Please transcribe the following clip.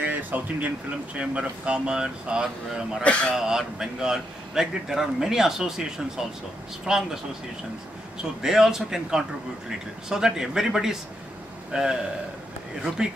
South Indian Film Chamber of Commerce or Maratha or Bengal, like that there are many associations also, strong associations. So they also can contribute little, so that everybody's rupee.